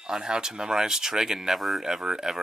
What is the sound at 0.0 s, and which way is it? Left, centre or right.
Speech, right.